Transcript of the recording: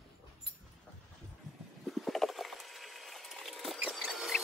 (no speech)